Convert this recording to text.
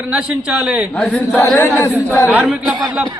నశించాలి. కార్మికుల పట్ల.